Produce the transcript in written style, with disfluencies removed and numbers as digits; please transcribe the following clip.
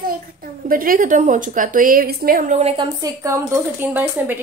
Battery खत्म हो चुका। तो ये इसमें हम लोगों ने कम से कम 2 से 3 बार इसमें बैटरी।